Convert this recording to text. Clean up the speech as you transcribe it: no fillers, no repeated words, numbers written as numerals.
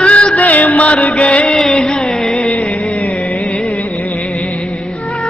मर गए हैं।